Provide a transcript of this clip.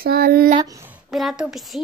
Sola. Mira tu piscina.